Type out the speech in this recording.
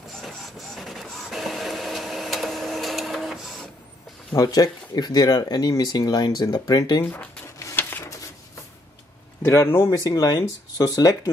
Now check if there are any missing lines in the printing. There are no missing lines, so select